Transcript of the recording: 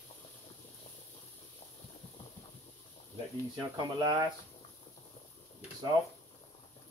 Let these here caramelize. Get soft.